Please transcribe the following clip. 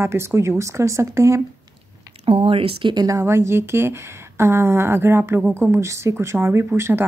आप इसको यूज़ कर सकते हैं। और इसके अलावा ये कि अगर आप लोगों को मुझसे कुछ और भी पूछना तो।